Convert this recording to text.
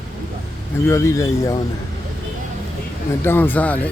ငပြောသီးလည်းရောင်းတယ်။ငတောင်းစားလည်း။